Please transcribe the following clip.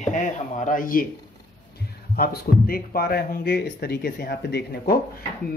है हमारा ये, आप इसको देख पा रहे होंगे इस तरीके से यहाँ पे देखने को।